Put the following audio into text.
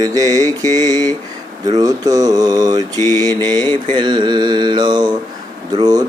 দেখে দ্রুত চিনে ফেলল, দ্রুত।